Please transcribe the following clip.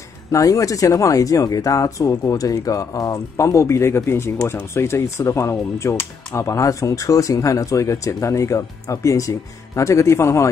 那因为之前的话呢，已经有给大家做过这个Bumblebee 的一个变形过程，所以这一次的话呢，我们就把它从车形态呢做一个简单的一个变形。那这个地方的话呢，